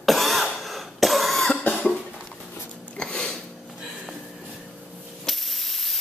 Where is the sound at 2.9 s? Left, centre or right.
Centre.